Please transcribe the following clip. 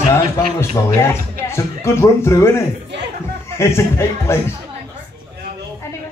Times Ballinasloe, yeah. It's a good run through, isn't it? It's a great place.